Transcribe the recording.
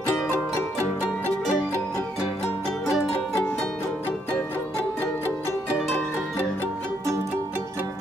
(no speech)